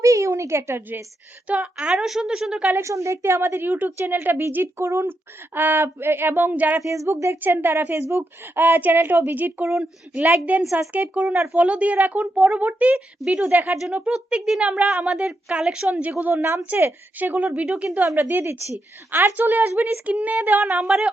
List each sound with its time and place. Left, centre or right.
0.0 s a woman's voice: right
1.5 s a woman's voice: centre
2.7 s a woman's voice: right
6.7 s a woman's voice: right
10.6 s speech: centre
10.9 s a woman's voice: centre
13.7 s a woman's voice: centre
16.3 s a woman's voice: right
17.7 s a woman's voice: centre
18.1 s a woman's voice: right
20.7 s a woman's voice: centre